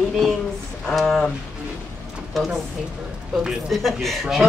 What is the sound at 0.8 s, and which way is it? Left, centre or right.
Speech, centre.